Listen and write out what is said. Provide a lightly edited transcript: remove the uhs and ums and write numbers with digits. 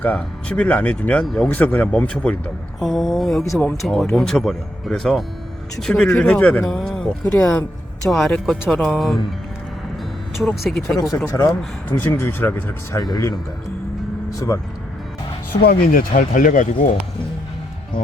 그러니까 추비를 안 해주면 여기서 그냥 멈춰버린다고. 여기서 멈춰버려. 멈춰버려. 그래서 추비를 해줘야 되는 거지. 꼭. 그래야 저 아래 것처럼 초록색이 되고 초록색처럼 둥실둥실하게 저렇게 잘 열리는 거야. 수박이. 수박이 이제 잘 달려가지고.